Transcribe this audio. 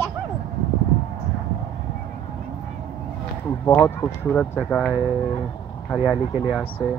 बहुत खूबसूरत जगह है हरियाली के लिहाज से।